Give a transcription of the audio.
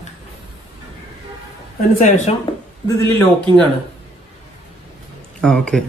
അതിനുശേഷം ഇത് ഇതിൽ ലോക്കിംഗ് ആണ്. ഓക്കെ.